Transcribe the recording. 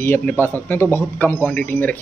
ये अपने पास आते हैं तो बहुत कम क्वांटिटी में रखी।